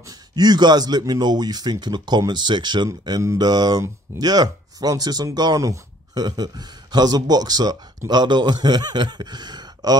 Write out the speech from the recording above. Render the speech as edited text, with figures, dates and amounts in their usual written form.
You guys let me know what you think in the comment section. And yeah, Francis Ngannou as a boxer, I don't.